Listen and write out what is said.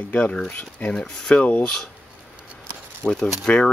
Gutters, and it fills with a very